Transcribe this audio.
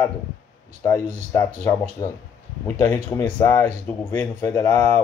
Está aí os status já mostrando. Muita gente com mensagens do governo federal.